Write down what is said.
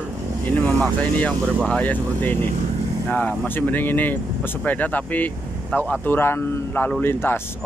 Ini memaksa, ini yang berbahaya seperti ini. Nah, masih mending ini pesepeda tapi tahu aturan lalu lintas.